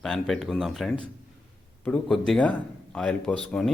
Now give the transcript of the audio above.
Pan పెట్టుకుందాం friends. ఇప్పుడు కొద్దిగా ఆయిల్ పోసుకొని.